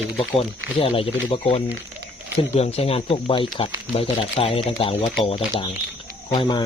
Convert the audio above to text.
อุปกรณ์ไม่ใช่อะไรจะเป็นอุปกรณ์ สิ้นเปลืองใช้งานพวกใบขัดใบกระดาษทรายอะไรต่างๆหัวต่อต่างๆก็ให้มา